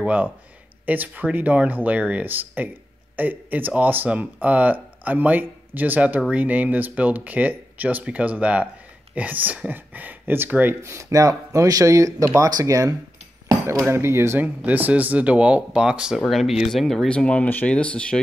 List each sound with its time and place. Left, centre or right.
0.0 s speech: right
10.8 s speech: right
11.1 s speech: right
12.4 s speech: right
13.7 s speech: right
14.4 s speech: right; by 16.2 s centre
16.3 s speech: centre
17.1 s speech: centre